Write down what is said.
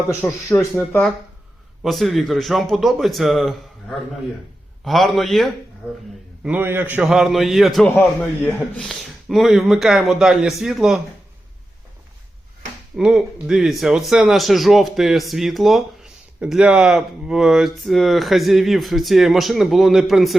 Що щось не так. Василь Вікторович, вам подобається? Гарно є. Гарно є? Гарно є. Ну, якщо гарно є, то гарно є. Ну і вмикаємо дальнє світло. Ну, дивіться, оце наше жовте світло. Для хазяїв цієї машини було не принципово.